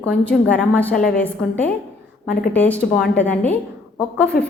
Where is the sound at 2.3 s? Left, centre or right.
Left.